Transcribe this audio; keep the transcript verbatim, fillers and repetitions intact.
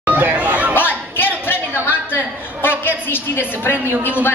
Olha, quer o prémio da lata ou quer desistir desse prémio e levar